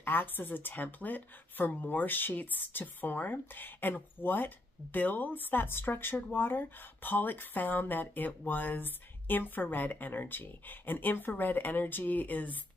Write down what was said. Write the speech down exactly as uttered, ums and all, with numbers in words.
Acts as a template for more sheets to form. And what builds that structured water? Pollack found that it was infrared energy. And infrared energy is